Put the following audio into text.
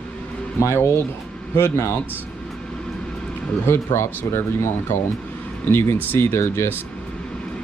My old hood mounts, or hood props, whatever you want to call them, and you can see they're just